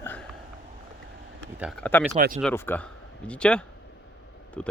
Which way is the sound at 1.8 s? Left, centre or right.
Centre.